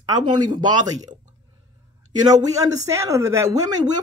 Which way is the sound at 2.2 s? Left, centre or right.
Centre.